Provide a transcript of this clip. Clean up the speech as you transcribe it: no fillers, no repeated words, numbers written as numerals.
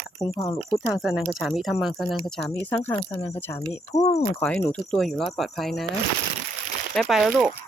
คุ้มครองลูกพุทธังสรณังคัจฉามิธัมมังสรณังคัจฉามิสังฆังสรณังคัจฉามิพ่วงขอให้หนูทุกตัวอยู่รอดปลอดภัยนะ แม่ไปแล้วลูก